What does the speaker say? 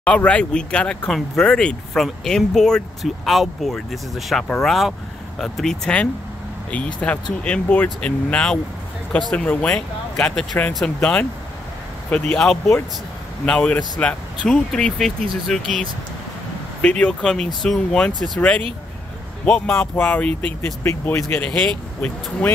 All right, we got it converted from inboard to outboard. This is a Chaparral 310. It used to have two inboards, and now customer went, got the transom done for the outboards. Now we're gonna slap two 350 Suzukis. Video coming soon once it's ready. What mile per hour do you think this big boy's gonna hit with twin?